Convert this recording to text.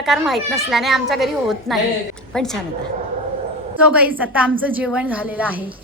प्रकार माहीत नसल्याने आमच्या घरी होत नाही, पण छान होता. सो गाईज, आता आमचं जेवण झालेलं आहे.